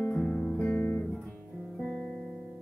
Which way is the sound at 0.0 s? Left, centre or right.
Centre.